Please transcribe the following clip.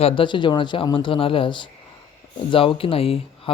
श्राद्धाच्या जेवणाचे आमंत्रण आल्यास जावं की नाही हा.